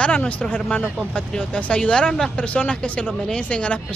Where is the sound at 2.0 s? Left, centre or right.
Centre.